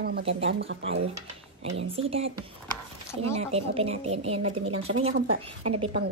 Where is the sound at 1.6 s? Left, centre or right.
Right.